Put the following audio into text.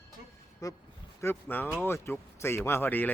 ปึ๊บปึ๊บเอาจุกสี่ออกมาพอดีเลย